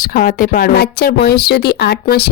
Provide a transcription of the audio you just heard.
খাওয়াতে পারো। বাচ্চার বয়স যদি 8 মাসের।